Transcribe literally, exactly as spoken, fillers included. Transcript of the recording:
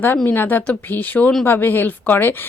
মিনাদা তো ভীষণভাবে হেল্প করে।